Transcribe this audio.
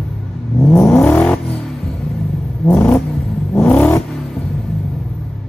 (no speech)